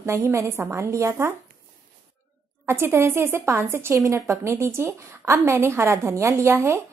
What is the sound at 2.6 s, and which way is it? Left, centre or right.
A woman's voice, right.